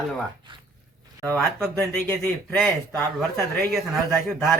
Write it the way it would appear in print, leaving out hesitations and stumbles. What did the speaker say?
હાલવા. તો હાથ પગ ધોઈને થઈ ગયા છે ફ્રેશ. તો આપણે વરસાદ રહી ગયો છે ને, હવે જઈશું ધારે.